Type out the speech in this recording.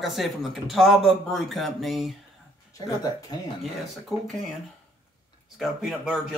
Like I said, from the Catawba Brew Company. Check out that can. Yeah, it's a cool can. It's got a peanut butter jelly.